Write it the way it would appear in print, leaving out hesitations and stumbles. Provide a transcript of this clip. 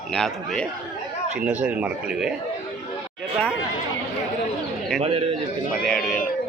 నేతవి, చిన్న సైజు మరకలు ఇవి. జత 17,000.